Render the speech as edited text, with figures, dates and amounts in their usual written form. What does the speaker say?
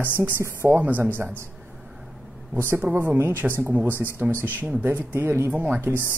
Assim que se formam as amizades. Você provavelmente, assim como vocês que estão me assistindo, deve ter ali, vamos lá, aqueles